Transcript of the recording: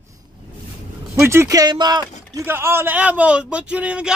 But you came out, you got all the ammos, but you didn't even got.